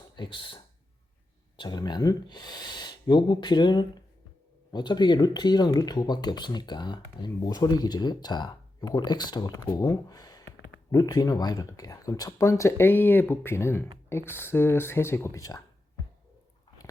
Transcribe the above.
X. 자, 그러면 요 부피를 어차피 이게 루트 2랑 루트 5밖에 없으니까, 아니면 모서리 길이를, 자, 요걸 x라고 두고 루트 2는 y로 둘게요. 그럼 첫 번째 A의 부피는 x 세제곱이죠.